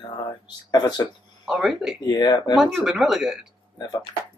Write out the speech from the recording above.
No, it's Everton. Oh, really? Yeah. Man U been relegated? Never.